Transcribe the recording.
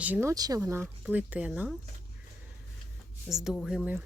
Жіноча, вона плетена з довгими.